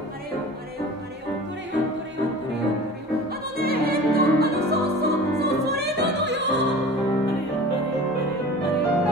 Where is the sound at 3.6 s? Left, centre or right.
Right.